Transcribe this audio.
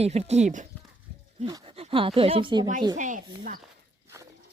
4,000 กีบ หาถ้วย 14,000 กีบ แสนว่ะ